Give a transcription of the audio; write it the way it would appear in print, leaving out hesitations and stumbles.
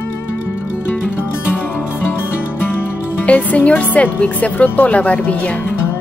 El señor Sedgwick se frotó la barbilla.